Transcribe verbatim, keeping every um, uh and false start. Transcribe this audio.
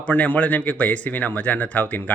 આપણને મળે ને એમ કે ભાઈ એસી વિના મજા નથી આવતી ને.